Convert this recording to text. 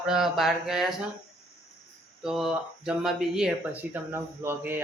આપણે બહાર ગયા છે તો જમવા બેસીએ, પછી તમને બ્લોગે.